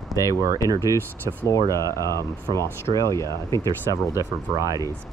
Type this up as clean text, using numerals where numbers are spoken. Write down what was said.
They were introduced to Florida from Australia. I think there's several different varieties.